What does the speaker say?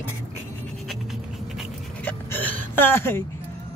Ay.